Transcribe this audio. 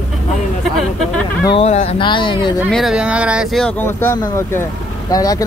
Nadie le salió todavía. No, nadie. Mire, bien agradecido con usted, porque la verdad que